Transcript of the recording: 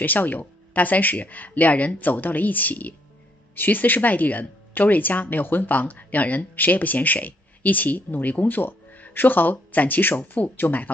校友。大三时，两人走到了一起。徐思是外地人，周瑞家没有婚房，两人谁也不嫌谁，一起努力工作，说好攒齐首付就买房。